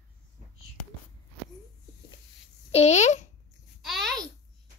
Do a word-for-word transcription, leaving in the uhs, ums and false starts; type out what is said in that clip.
A. A.